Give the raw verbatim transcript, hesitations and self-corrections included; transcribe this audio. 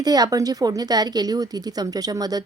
इथे आपण जी फोडणी तयार केली होती ती चमच्याच्या मदत.